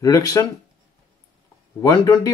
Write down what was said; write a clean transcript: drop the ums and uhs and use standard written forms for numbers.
Reduction 120।